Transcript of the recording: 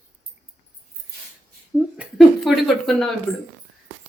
పొడి కొట్టుకున్నాం ఇప్పుడు.